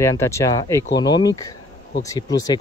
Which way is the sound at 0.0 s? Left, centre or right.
Centre.